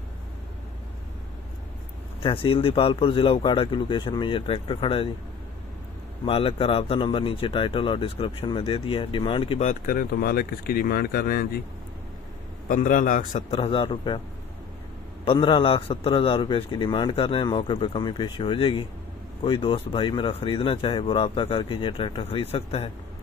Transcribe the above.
तहसील दीपालपुर, ज़िला उकाड़ा की लोकेशन में ये ट्रैक्टर खड़ा है जी। मालिक का राब्ता नंबर नीचे टाइटल और डिस्क्रिप्शन में दे दिया है। डिमांड की बात करें तो मालिक इसकी डिमांड कर रहे हैं जी 15,70,000 रुपया। 15,70,000 रुपये इसकी डिमांड कर रहे हैं। मौके पर कमी पेशी हो जाएगी। कोई दोस्त भाई मेरा ख़रीदना चाहे वो राब्ता करके ये ट्रैक्टर ख़रीद सकता है।